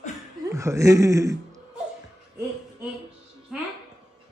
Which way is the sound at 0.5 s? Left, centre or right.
Centre.